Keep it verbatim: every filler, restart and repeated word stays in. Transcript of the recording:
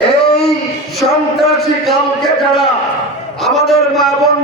এই সন্ত্রাসী কালকে যারা আমাদের মা বোন।